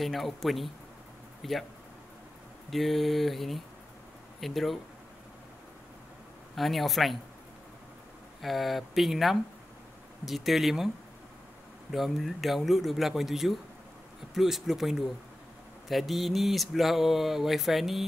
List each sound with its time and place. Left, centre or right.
0.0 s mantra: centre
1.4 s speech: centre
2.7 s mantra: centre
6.5 s mantra: centre
8.4 s mantra: centre
11.9 s mantra: centre